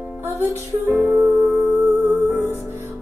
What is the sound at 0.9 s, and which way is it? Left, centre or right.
Music, right.